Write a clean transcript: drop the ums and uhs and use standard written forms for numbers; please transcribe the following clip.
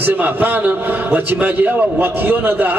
Sema hapana, wachimbaji hawa wakiona dhahabu.